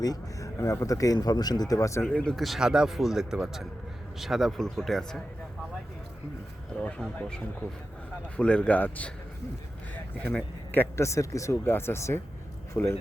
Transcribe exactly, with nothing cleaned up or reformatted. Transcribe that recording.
আমি আপনাদেরকে ইনফরমেশন দিতে পারছেন। এদিকে সাদা ফুল দেখতে পাচ্ছেন, সাদা ফুল ফুটে আছে। আর অসংখ্য অসংখ্য ফুলের গাছ। এখানে ক্যাকটাসের কিছু গাছ আছে, ফুলের।